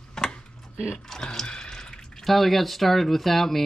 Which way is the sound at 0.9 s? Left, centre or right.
Centre.